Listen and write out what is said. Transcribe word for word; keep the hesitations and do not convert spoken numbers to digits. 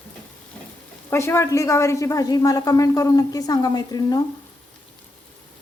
कशी वाटली गवारीची भाजी मला कमेंट करून नक्की सांगा मैत्रिणींनो.